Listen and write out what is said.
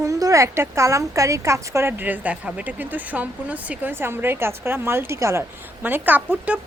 সুন্দর একটা কালামকারি কাজ করা ড্রেস দেখাবো। এটা কিন্তু সম্পূর্ণ সিকোয়েন্স এমব্রয়ডারি কাজ করা, মাল্টি কালার, মানে কাপড়টা।